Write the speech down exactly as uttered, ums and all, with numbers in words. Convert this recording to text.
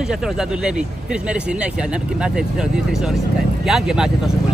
Γιατρός να δουλεύει τρεις μέρες συνέχεια, να κοιμάται δύο-τρεις ώρες και αν κοιμάται τόσο πολύ.